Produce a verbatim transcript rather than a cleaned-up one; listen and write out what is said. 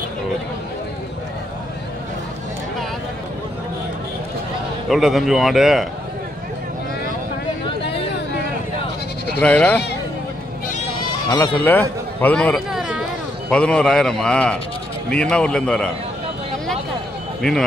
எவ்வளோ தம்பி உன் ஆடு? எத்தனாயிரம்? நல்லா சொல்லு. பதினோரு பதினோராயிரமா? நீ என்ன ஊர்லேருந்து வர? நீனு?